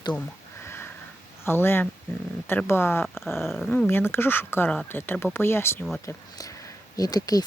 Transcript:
Вдома. Але треба, ну, я не кажу, що карати, треба пояснювати. Є такий